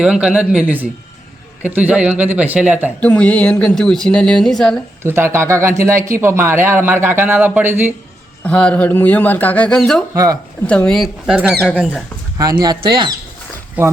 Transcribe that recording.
Even કન જ મેલી છે કે તું જા, ઈવન કનથી પૈસા લેતા આય. તો હું એન કંથી ઉછીના લેવા નહીં ચાલે? તું તાર કાકા કાનથી લાય કી, પણ મારે આ મારા કાકા ના પડે છે. હાર હડ, હું એ મારા કાકા કન જાઉં. હા. તમે તાર કાકા કન જા. હા, ની આજ તો યા.